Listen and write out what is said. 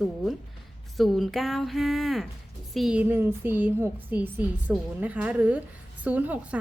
0 095 414 6440 นะคะ หรือ 063